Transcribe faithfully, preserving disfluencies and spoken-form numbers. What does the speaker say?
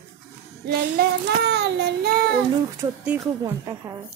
লা লা লা লা লা। অনুর সত্যিই খুব মনটা খারাপ।